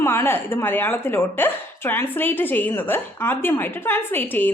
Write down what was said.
ആണ് ഇത് മലയാളത്തിലോട്ട് ട്രാൻസ്ലേറ്റ് ചെയ്യുന്നത്, ആദ്യമായിട്ട് ട്രാൻസ്ലേറ്റ് ചെയ്യുന്നത്.